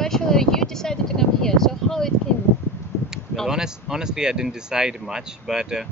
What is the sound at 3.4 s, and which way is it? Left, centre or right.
Speech, centre.